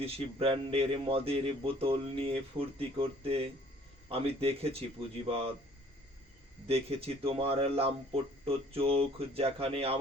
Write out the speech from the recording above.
বিদেশি ব্র্যান্ডের মদের বোতল নিয়ে ফুর্তি করতে। আমি দেখেছি পুঁজিবাদ, দেখেছি তোমার লাম্পট্য চোখ যেখানে।